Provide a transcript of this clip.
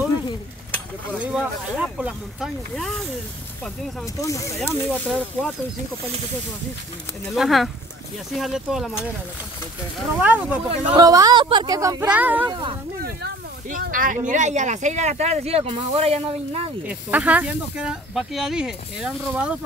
Yo iba allá por las montañas, allá del Panteón de San Antonio, hasta allá me iba a traer 4 y 5 palitos de esos así, en el lomo. Ajá. Y así jalé toda la madera de la casa. Robado, pues, porque no. Robado porque comprado. Y, mira, y a las 6 de la tarde, sí, como ahora ya no hay nadie. Estoy diciendo que era, va que ya dije, eran robados.